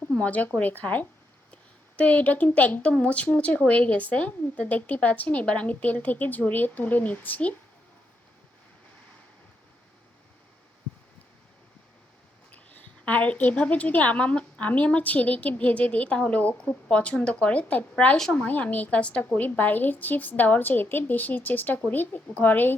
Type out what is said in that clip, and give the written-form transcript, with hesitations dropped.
মজা করে খায়। তো এটা কিন্তু একদম মুচমুচে হয়ে গেছে। তো দেখতেই পাচ্ছেন, এবার আমি তেল থেকে ঝরিয়ে তুলে নিচ্ছি। আর এভাবে যদি আমি আমার ছেলেকে ভেজে দিই তাহলে ও খুব পছন্দ করে। তাই প্রায় সময় আমি এই কাজটা করি, বাইরের চিপস দেওয়ার চাইতে বেশি চেষ্টা করি ঘরেই।